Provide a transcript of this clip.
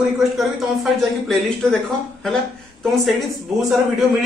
Request କରିବି, ତମେ first ଯାଇକି ପ୍ଲେଲିଷ୍ଟରେ ଦେଖ, ହେଲା? ତମ ସେଇଠି ବହୁତ ସାରା ଭିଡିଓ।